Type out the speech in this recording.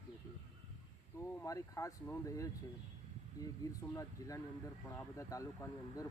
છે. તો મારી ખાસ નોંધ એ છે કે ગીર સોમનાથ જિલ્લાની અંદર પણ આ બધા તાલુકાની અંદર.